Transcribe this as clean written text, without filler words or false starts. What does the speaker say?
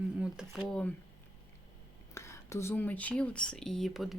От по тузу мечів і по.